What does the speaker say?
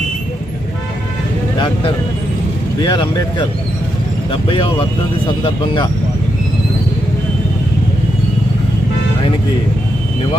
Doctor BR Ambedkar 70వ వర్ధంతి సందర్భంగా ఆయనకి.